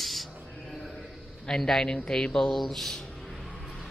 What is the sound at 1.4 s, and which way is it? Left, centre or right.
Speech, centre.